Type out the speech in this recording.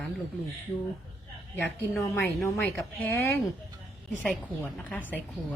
านลูกๆอยู่ อยากกินหน่อไม้หน่อไม้กับแพง ที่ใส่ขวดนะคะ ใส่ขวด